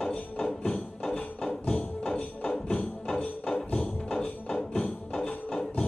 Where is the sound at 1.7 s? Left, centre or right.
Left.